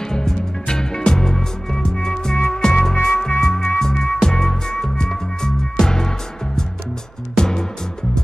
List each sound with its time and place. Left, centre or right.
0.0 s music: centre